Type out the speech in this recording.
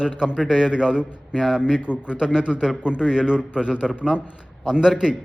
Complete అయ్యేది కాదు. మీకు కృతజ్ఞతలు తెలుపుకుంటూ ఏలూరు ప్రజల తరపున అందరికీ.